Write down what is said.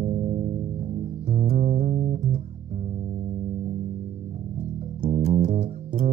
(no speech)